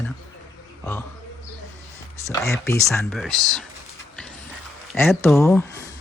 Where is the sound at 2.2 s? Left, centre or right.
Centre.